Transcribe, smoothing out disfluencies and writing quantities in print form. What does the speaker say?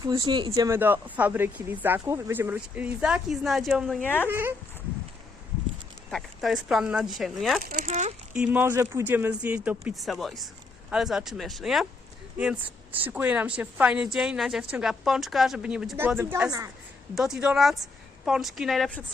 Później idziemy do fabryki lizaków i będziemy robić lizaki z Nadzią, no nie? Tak, to jest plan na dzisiaj, no nie? I może pójdziemy zjeść do Pizza Boys. Ale zobaczymy jeszcze, no nie? Więc szykuje nam się fajny dzień. Nadzia wciąga pączka, żeby nie być głodnym. Donuts. Doti Donuts. Pączki najlepsze.